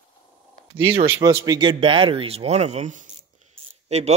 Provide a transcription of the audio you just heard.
These were supposed to be good batteries, one of them. They both.